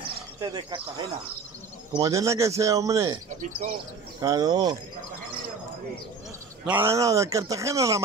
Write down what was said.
Este es de Cartagena. Como tiene que ser, hombre. ¿Has visto? Claro. No, no, no, de Cartagena nada.